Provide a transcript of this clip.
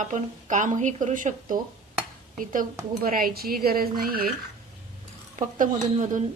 आपण कामही करू शकतो. इथं उभं राहायचीही गरज नाही आहे, फक्त मधून मधून.